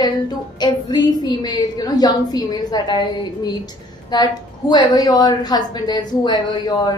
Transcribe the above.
Tell to every female, young females that I meet, that whoever your husband is, whoever your